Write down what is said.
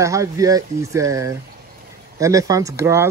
I have here is elephant grass.